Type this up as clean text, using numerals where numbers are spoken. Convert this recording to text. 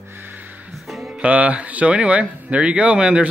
So anyway, there you go, man. There's